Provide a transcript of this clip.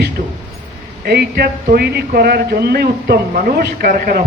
এইটা তৈরি করার জন্যই উত্তম মানুষ কারখানা।